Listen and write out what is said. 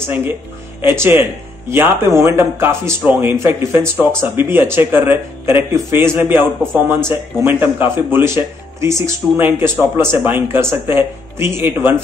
रहेंगे। HAL यहाँ पे मोमेंटम काफी स्ट्रॉन्ग है। In fact defence stocks अभी भी अच्छे कर रहे हैं, करेक्टिव फेज में भी आउट परफॉर्मेंस है, मोमेंटम काफी बुलिश है। 3629 के स्टॉप लॉस से बाइंग कर सकते हैं। 3815।